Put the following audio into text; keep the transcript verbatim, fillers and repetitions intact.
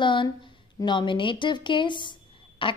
Learn nominative case,